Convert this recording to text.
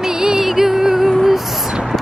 Amigos!